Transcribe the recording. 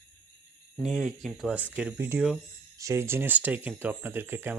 নিয়েই কিন্তু আজকের ভিডিও। সেই জিনিসটাই কিন্তু আপনাদেরকে।